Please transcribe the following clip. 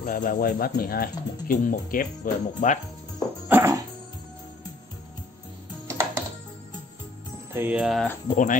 Là ba quay bass 12, một chung một chép và một bass. Thì bộ này.